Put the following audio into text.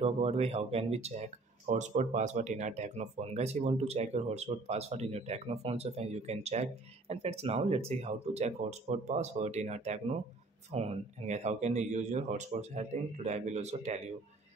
Talk about how can we check hotspot password in our Tecno phone. Guys, you want to check your hotspot password in your Tecno phone, so friends you can check. And friends, now let's see how to check hotspot password in our Tecno phone. And guys, how can you use your hotspot setting? Today I will also tell you.